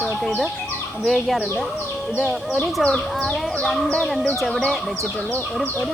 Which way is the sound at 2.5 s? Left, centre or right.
Centre.